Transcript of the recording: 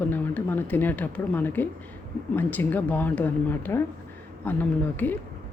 మనం తినేటప్పుడు మనకి మంచిగా బాగుంటుంది అన్నమాట అన్నంలోకి.